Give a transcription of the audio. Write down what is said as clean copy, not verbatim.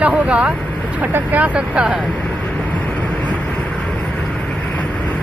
होगा तो छटक के आ सकता है।